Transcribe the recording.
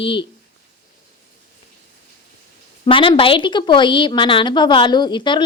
మనం బయటికి పోయి మన అనుభవాలు ఇతరుల.